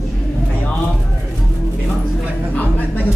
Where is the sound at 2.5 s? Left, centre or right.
Left.